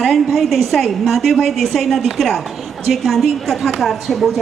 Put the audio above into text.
નારાયણભાઈ દેસાઈ, મહાદેવભાઈ દેસાઈના દીકરા, જે ગાંધી કથાકાર છે, બહુ.